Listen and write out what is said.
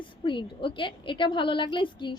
Print. ওকে, এটা ভালো লাগলে স্ক্রিন।